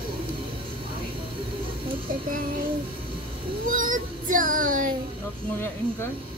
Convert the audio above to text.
Today. What the? Sarap nguyain, guys.